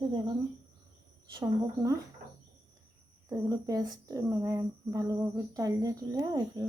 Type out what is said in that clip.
দেখানো সম্ভব না। তো এগুলো পেস্ট মানে ভালোভাবে টাইলে টুলে এরপরে।